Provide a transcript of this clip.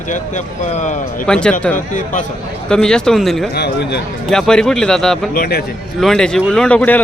75. ते 65. कमी जास्त होऊन जाईल का? हा, होऊन जाईल. व्यापारी कुठले दादा आपण? लोंढ्याचे. लोंढ्याची. लोंढा कुठे आला?